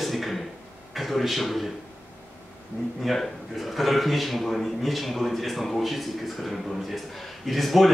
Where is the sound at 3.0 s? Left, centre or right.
Centre.